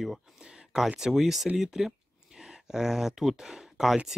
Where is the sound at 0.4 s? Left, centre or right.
Centre.